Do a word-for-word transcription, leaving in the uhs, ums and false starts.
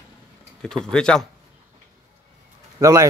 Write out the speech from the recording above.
Thì thụt phía trong. Dòng này.